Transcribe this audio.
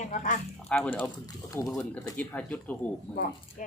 พาเพิ่นเอาธูปให้เพิ่นกระตะจิตพาจุดธูปมื้อนี้ แก